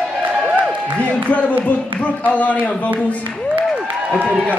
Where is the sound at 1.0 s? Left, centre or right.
Left.